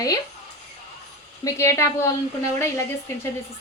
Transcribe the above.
మీకు ఏ టాప్ కావాలనుకున్నా కూడా ఇలాగే స్క్రీన్ షాట్ తీసి.